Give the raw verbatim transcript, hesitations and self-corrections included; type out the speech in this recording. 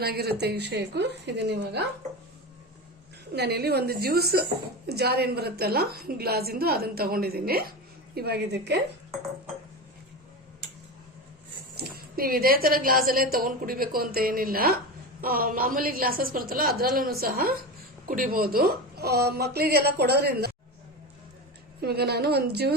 ಚೆನ್ನಾಗಿರುತ್ತೆ ಈ ಶೇಕು. ಇದನ್ನ ಇವಾಗ ನಾನಿಲ್ಲಿ ಒಂದು ಜ್ಯೂಸ್ ಜಾರ್ ಏನು ಬರುತ್ತಲ್ಲ ಗ್ಲಾಸಿಂದು, ಅದನ್ನು ತಗೊಂಡಿದ್ದೀನಿ. ಇವಾಗ ಇದಕ್ಕೆ ನೀವು ಇದೇ ಥರ ಗ್ಲಾಸಲ್ಲೇ ತೊಗೊಂಡು ಕುಡಿಬೇಕು ಅಂತ ಏನಿಲ್ಲ, ಮಾಮೂಲಿ ಗ್ಲಾಸಸ್ ಬರುತ್ತಲ್ಲ ಅದರಲ್ಲೂ ಸಹ ಕುಡಿಬೋದು. ಮಕ್ಕಳಿಗೆಲ್ಲ ಕೊಡೋದ್ರಿಂದ. ಇವಾಗ ನಾನು ಒಂದು ಜ್ಯೂಸ್.